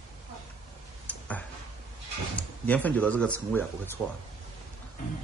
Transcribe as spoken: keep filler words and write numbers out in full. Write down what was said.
哎，年份酒的这个陈味啊，不会错啊。